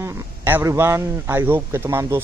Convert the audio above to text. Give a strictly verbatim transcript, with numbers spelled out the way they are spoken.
Everyone, I hope कि तमाम दोस्त।